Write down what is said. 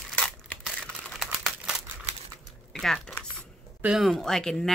I got this. Boom, like a